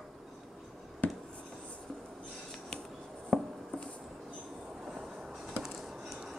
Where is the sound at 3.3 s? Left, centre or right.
Centre.